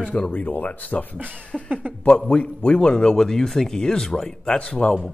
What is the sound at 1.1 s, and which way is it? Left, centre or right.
Speech, right.